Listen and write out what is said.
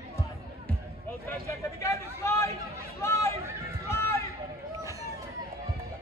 Well done, Jack. Here we go. Slide, slide, slide.